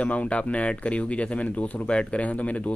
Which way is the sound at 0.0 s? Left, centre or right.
Left.